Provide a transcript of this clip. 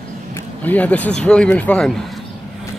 But yeah, this has really been fun.